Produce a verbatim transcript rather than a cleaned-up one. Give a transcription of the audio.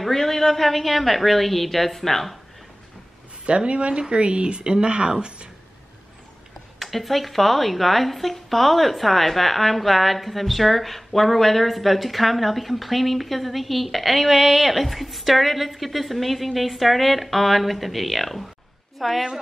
I really love having him, but really he does smell. seventy-one degrees in the house. It's like fall, you guys. It's like fall outside, but I'm glad because I'm sure warmer weather is about to come and I'll be complaining because of the heat. But anyway, let's get started. Let's get this amazing day started. On with the video. So I am